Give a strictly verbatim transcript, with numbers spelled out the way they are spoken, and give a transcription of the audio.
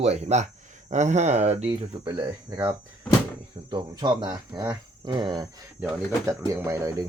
ด้วยเห็นป่ะอ่าดีสุดๆไปเลยนะครับนี่ส่วนตัวผมชอบนะนะเออเดี๋ยวอันนี้ต้องจัดเรียงใหม่หน่อยนึง